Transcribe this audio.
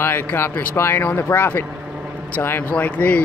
Spycopter spying on the prophet. Times like these.